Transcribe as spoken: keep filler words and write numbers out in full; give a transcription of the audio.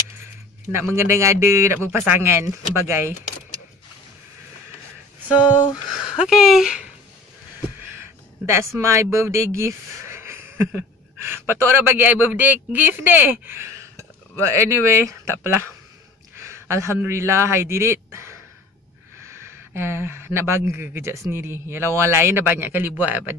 Nak mengada-ngada, nak berpasangan bagai. So, okay. That's my birthday gift. Patut orang bagi I birthday gift ni. But anyway, tak apalah. Alhamdulillah, I did it. Uh, nak bangga kejap sendiri. Yalah, orang lain dah banyak kali buat. But